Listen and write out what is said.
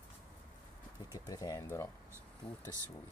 Perché pretendono tutto e subito.